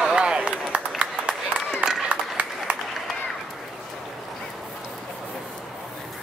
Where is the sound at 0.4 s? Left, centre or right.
Right.